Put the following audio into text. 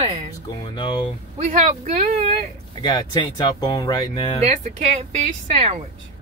What's going on? We hope good. I got a tank top on right now. That's the catfish sandwich.